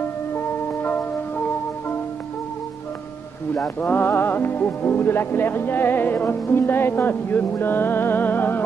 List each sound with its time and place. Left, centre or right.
3.8 s music: left